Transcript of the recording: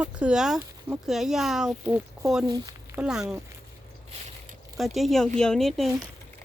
มะเขือยาวปลูกโคนฝรั่ง ก็จะเหี่ยวเหี่ยวๆนิดนึง